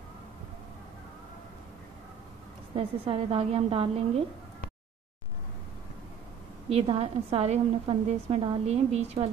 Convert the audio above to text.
इस तरह से सारे धागे हम डाल लेंगे। ये सारे हमने फंदे इसमें डाल लिए हैं। बीच वाले।